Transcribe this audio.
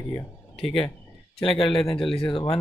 किया, ठीक है। चलें कर लेते हैं जल्दी से। 1।